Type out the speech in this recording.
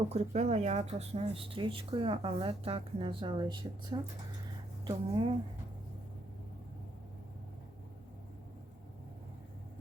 Укріпила я атласною стрічкою, але так не залишиться. Тому.